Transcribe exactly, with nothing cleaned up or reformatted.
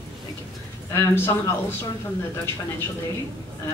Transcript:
Thank you. Um, Sandra Olsthoorn from the Dutch Financial Daily.